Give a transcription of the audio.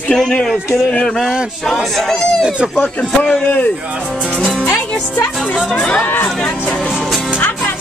Get in here, let's get in here, man. It's a fucking party. Hey, you're stuck, mister. I got